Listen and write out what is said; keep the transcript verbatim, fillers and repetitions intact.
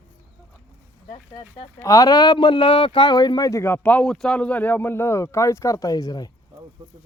अरे म्हणलं काय होईल माहिती का, पाऊस चालू झाल्यावर म्हणलं काहीच करता यायचं नाही.